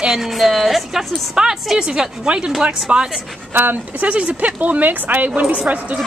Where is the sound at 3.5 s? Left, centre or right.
Right.